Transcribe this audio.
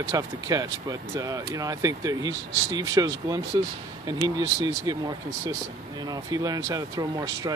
Tough to catch, but you know, I think that Steve shows glimpses, and he just needs to get more consistent. You know, if he learns how to throw more strikes.